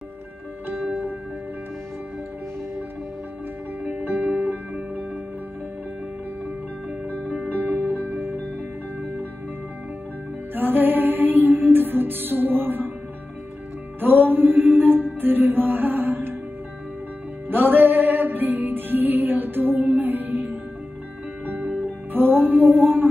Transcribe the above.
Du hade inte fått sova de nätter du var här. Det hade blivit helt omöjligt på månader.